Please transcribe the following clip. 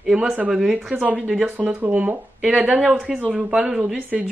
Et moi ça m'a donné très envie de lire son autre roman. Et la dernière autrice dont je vais vous parler aujourd'hui, c'est